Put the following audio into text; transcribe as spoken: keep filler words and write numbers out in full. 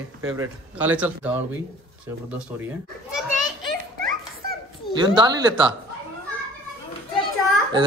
Favourite खा ले चल। दाल भी जबरदस्त हो रही है। लियोन दाल नहीं लेता।